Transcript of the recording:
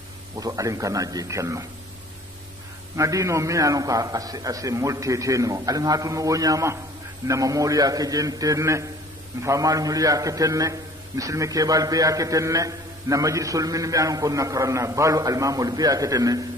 Woto ali kana jee keŋ noo. Ŋa diinoo miŋ ye a loŋ ko a si moolu teetee noo, ali ŋa a tu nuŋ wo ɲaama. N na mamoolu ye a ke jeŋ teŋ ne, n faamaalu ɲolu ye a ke teŋ ne, misilime keebaalu bee ye a ke teŋ ne, n na majilisoolu minnu ye a loŋ ko n na karanna baalu, alimaamoolu bee ye a ke teŋ ne.